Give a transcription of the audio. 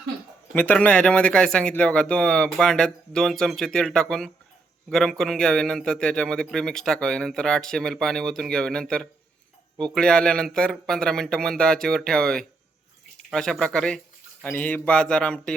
मित्रांनो, ह्याच्यामध्ये काय सांगितलं बघा. भांड्यात 2 चमचे तेल टाकून गरम करून घ्यावे. नंतर त्याच्यामध्ये प्रीमिक्स टाकावे. नंतर 800 ml पाणी ओतून घ्यावे. नंतर उकळी आल्यानंतर 15 मिनटं मंद आचेवर ठेवावे. अशा प्रकारे. आणि ही बाजार आमटी.